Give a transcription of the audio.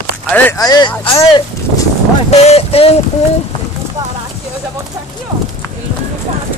Aê, aê, aê! Aê, aê, aê. Vou parar aqui, eu já vou ficar aqui, ó. Ele não para.